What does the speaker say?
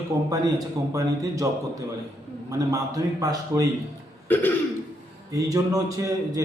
Company আছে, কোম্পানিতে job করতে পারে, মানে মাধ্যমিক পাশ করেই। এই জন্য হচ্ছে যে।